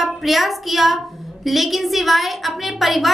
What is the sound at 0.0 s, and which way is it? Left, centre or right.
A child's voice, centre.